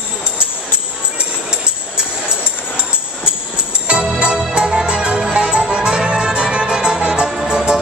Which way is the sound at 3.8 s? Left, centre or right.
Centre.